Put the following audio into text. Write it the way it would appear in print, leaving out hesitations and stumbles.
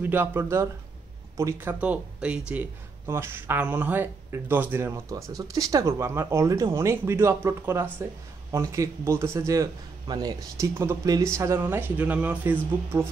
Video upload দেওয়ার। পরীক্ষা তো এই যে তোমার আর মনে হয় 10 দিনের মতো আছে, সো চেষ্টা করবো। আমার অলরেডি অনেক ভিডিও আপলোড করা আছে, অনেকে বলতেছে যে মানে ঠিক মতো প্লেলিস্ট সাজানো নাই, সেজন্য আমি আমার ফেসবুক।